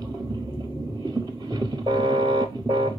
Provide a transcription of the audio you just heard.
(no speech)